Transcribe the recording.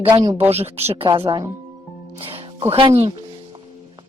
Bożych przykazań. Kochani,